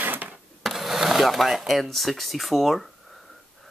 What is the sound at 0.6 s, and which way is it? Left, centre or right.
Speech, centre.